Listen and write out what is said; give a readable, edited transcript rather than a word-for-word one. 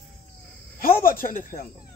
Habatendeka yangoma.